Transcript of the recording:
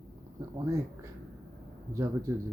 অনেক যাবতীয়।